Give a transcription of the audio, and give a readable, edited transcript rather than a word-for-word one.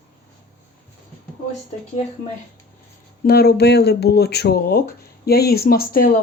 Ось таких ми наробили булочок. Я їх змастила.